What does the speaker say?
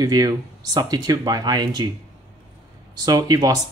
We will substitute by ing. So it was